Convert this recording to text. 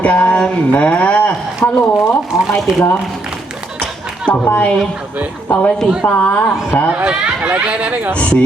กันนะ ฮัลโหล อ๋อ ไม่ติดแล้ว ต่อไป ต่อไปสีฟ้า ครับ อะไรแค่นั้นเองเหรอ สี